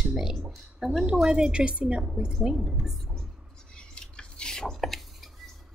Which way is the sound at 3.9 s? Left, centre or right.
Centre.